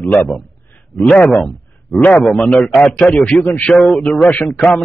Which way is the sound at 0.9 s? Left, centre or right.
Centre.